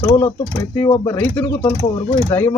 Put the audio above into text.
ಸವಲತ್ತು ಪ್ರತಿಯೊಬ್ಬ ರೈತನಿಗೂ ತಲುಪೋವರೆಗೂ ಈ.